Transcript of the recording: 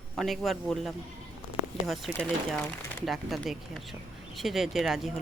অনেকবার বললাম যে হসপিটালে যাও, ডাক্তার দেখে আসো, সে যেতে রাজি হলো।